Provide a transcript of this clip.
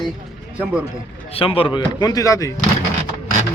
100 रुपये. 100 रुपये. कोणती जाते?